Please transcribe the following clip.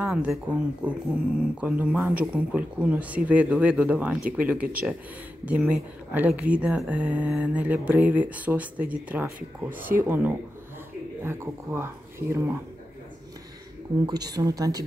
Quando mangio con qualcuno, sì, vedo davanti quello che c'è di me alla guida, nelle brevi soste di traffico, sì o no? Ecco qua, firma. Comunque ci sono tanti.